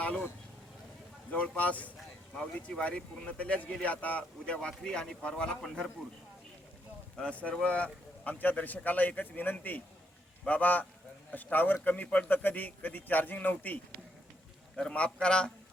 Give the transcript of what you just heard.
आलो. जवळपास माऊलीची वारी पूर्णतल्याच गेली. आता उद्या वाखरी आणि परवाला पंढरपूर. सर्व आमच्या दर्शकाला एकच विनंती, बाबा स्टावर कमी पडतं, कधी कधी चार्जिंग नव्हती तर माफ करा.